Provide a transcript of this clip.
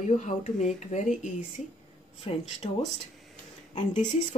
You how to make very easy French toast, and this is for